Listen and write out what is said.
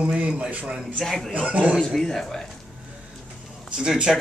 Domain, my friend. Exactly. It'll always be that way. So, dude, check.